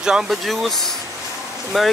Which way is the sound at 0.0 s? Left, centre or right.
Centre.